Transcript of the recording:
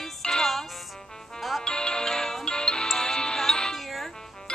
Toss up, around, behind the back here.